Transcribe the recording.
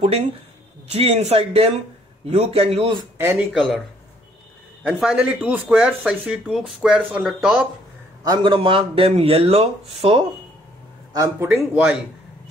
Putting G inside them. You can use any color. And finally two squares. I see two squares on the top. I'm gonna mark them yellow, so I'm putting Y.